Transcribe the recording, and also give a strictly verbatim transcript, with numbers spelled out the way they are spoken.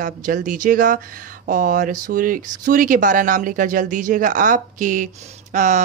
आप जल दीजिएगा और सूर्य सूर्य के बारह नाम लेकर जल दीजिएगा। आपके।